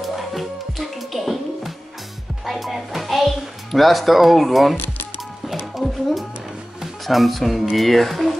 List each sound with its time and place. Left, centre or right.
0.0 s music: centre
2.4 s a child's voice: centre
4.7 s music: left
5.8 s music: centre
6.8 s speech: centre